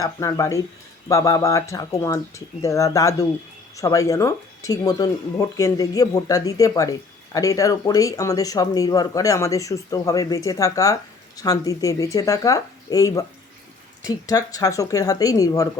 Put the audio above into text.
আপনার বাড়ির বাবা বা ঠাকুমা, দাদু সবাই যেন ঠিক মতন ভোট কেন্দ্রে গিয়ে ভোটটা দিতে পারে। আর এটার ওপরেই আমাদের সব নির্ভর করে, আমাদের সুস্থভাবে বেঁচে থাকা, শান্তিতে বেঁচে থাকা, এই ঠিকঠাক শাসকের হাতেই নির্ভর করে।